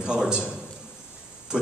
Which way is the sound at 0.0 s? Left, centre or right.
Centre.